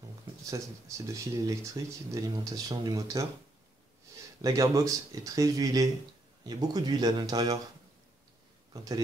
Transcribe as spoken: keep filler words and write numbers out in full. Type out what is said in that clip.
Donc ça, c'est deux fils électriques d'alimentation du moteur. La gearbox est très huilée, il y a beaucoup d'huile à l'intérieur quand elle est.